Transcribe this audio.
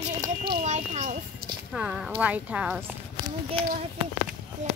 देखो white house. हाँ, white house. मुझे वहाँ से।